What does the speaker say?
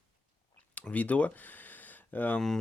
відео.